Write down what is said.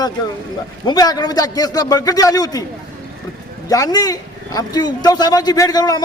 मुंबई हायकोर्टामध्ये त्या केसला बळकटी आली होती. ज्यांनी आमची उद्धव साहेबांची भेट घालून.